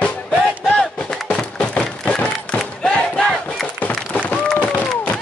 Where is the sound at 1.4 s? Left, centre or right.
Centre.